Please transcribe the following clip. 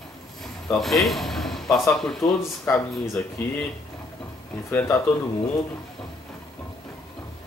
Tá ok? Passar por todos os caminhos aqui, enfrentar todo mundo.